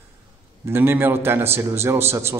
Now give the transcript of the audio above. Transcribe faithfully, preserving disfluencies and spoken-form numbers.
ال numéro تاعنا c'est le zéro sept.